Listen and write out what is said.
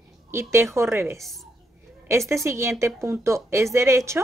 Y tejo revés. Este siguiente punto es derecho.